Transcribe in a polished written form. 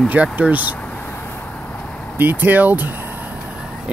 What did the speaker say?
Injectors detailed.